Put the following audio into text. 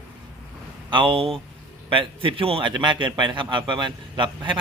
เอา80ชั่วโมงอาจจะมากเกินไปนะครับเอาประมาณหลับให้